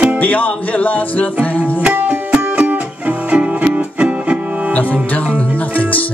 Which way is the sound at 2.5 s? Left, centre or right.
Right.